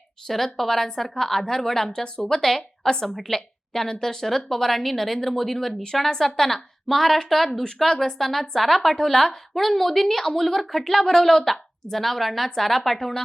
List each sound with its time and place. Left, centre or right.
0.3 s a woman's voice: centre